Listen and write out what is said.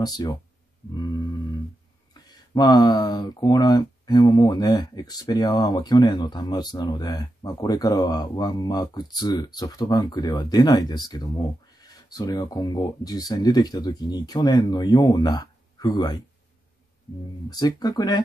ますよ。まあ、ここら辺はもうね、Xperia 1は去年の端末なので、まあこれからは1 Mark II ソフトバンクでは出ないですけども、それが今後実際に出てきた時に去年のような不具合、せっかくね、